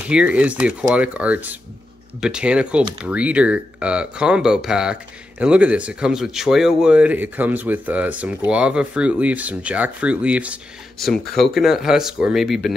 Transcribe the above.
Here is the AquaticArts Botanical Breeder combo pack. And look at this. It comes with cholla wood. It comes with some guava fruit leaves, some jackfruit leaves, some coconut husk, or maybe